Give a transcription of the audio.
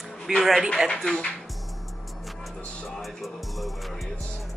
Be ready at 2.